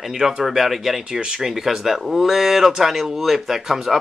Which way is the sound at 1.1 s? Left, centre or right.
Right.